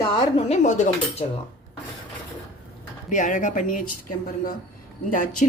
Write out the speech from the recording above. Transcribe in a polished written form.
ஆறுனோடனே மோதகம் பிடிச்சிடலாம். இப்படி அழகாக பண்ணி வச்சுருக்கேன் பாருங்க. இந்த அச்சில்.